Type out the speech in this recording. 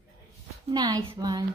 Nice one.